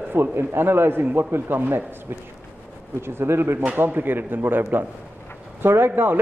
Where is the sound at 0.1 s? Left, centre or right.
Right.